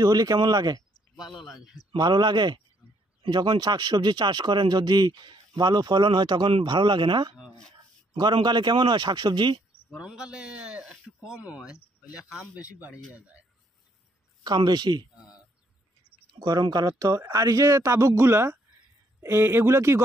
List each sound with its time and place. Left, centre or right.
0.0 s speech: right
1.1 s speech: centre
2.0 s speech: right
8.2 s speech: right
9.9 s speech: centre
14.4 s speech: right
15.1 s a sound: centre
16.4 s speech: right